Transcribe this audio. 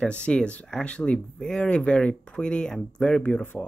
Can see it's actually very, very pretty and very beautiful.